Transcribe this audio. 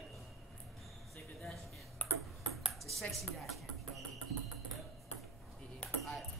It's like a dash cam. It's a sexy dash cam, you know what I mean? Yep. Yeah. Alright.